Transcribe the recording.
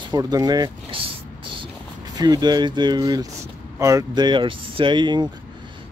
For the next few days they are saying.